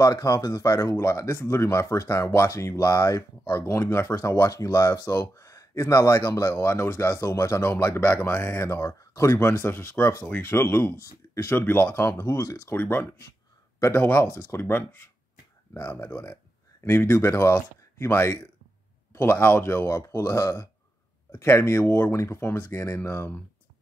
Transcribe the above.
Lot of confidence in fighter who, like, this is literally my first time watching you live, or going to be my first time watching you live. So it's not like I'm like, oh, I know this guy so much. I know him like the back of my hand, or Cody Brundage is such a scrub, so he should lose. It should be a lot of confidence. Who is it? It's Cody Brundage. Bet the whole house. It's Cody Brundage. Nah, I'm not doing that. And if you do bet the whole house, he might pull a Aljo or pull a Academy Award winning performance again and